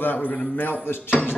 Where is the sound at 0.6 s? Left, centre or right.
Left.